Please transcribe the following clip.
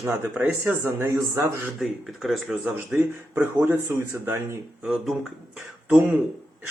Депресія, за нею завжди, підкреслюю, завжди приходять суїцидальні думки. Тому